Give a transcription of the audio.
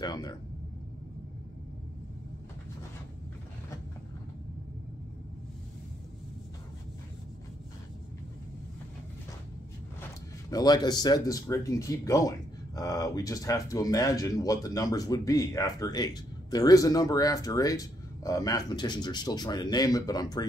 Down there. Now, like I said, this grid can keep going. We just have to imagine what the numbers would be after 8. There is a number after 8. Mathematicians are still trying to name it, but I'm pretty